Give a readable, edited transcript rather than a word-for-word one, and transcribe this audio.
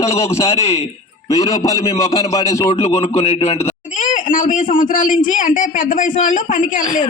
ఒకసారి 1000 రూపాయలు మీ ముఖాన్ని పాడేసి ఓట్లు కొనుక్కునేటువంటి 40 సంవత్సరాల నుంచి అంటే పెద్ద వయసు వాళ్ళు పనికి వెళ్ళలేరు.